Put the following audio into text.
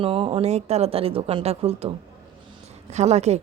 অনেক তাড়াতাড়ি দোকানটা খুলতো। খালাকে।